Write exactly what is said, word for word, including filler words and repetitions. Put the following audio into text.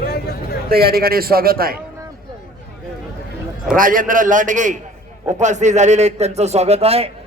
तर या ठिकाणी स्वागत आहे. राजेंद्र लांडगे उपस्थित झालेले आहेत, त्यांचं स्वागत आहे.